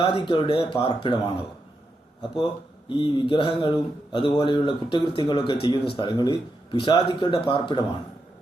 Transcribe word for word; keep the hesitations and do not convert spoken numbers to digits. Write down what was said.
പിശാചുക്കളുടെ പാർപ്പിടമാണവ. അപ്പോൾ ഈ വിഗ്രഹങ്ങളും അതുപോലെയുള്ള കുറ്റകൃത്യങ്ങളൊക്കെ ചെയ്യുന്ന സ്ഥലങ്ങൾ പിശാചുക്കളുടെ പാർപ്പിടമാണ്.